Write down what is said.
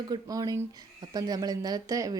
Good morning. അപ്പം നമ്മൾ ഇന്നലത്തെ